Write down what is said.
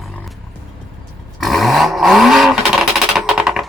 (no speech)